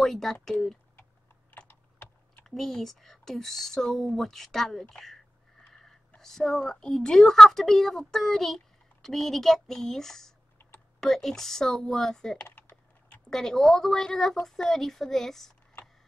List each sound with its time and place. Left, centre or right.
0.0 s speech: centre
1.7 s typing: left
2.4 s a woman's voice: centre
12.4 s typing: left
13.3 s speech: centre